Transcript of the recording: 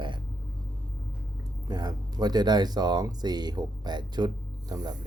8 นะครับ ก็จะได้ 2 4 6 8 ชุดสำหรับ